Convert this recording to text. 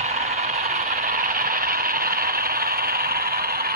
(no speech)